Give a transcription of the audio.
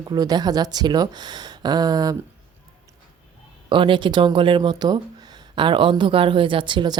গুলো দেখা যাচ্ছিল অনেক জঙ্গলের মতো, আর অন্ধকার হয়ে যাচ্ছিল।